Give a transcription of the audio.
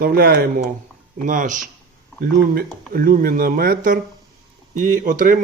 Вставляємо наш люмінометр і отримуємо.